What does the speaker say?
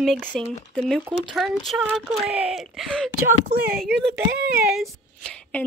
Mixing, the milk will turn chocolate. Chocolate, you're the best. And